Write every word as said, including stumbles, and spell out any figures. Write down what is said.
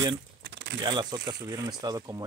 Ya las ocas hubieran estado como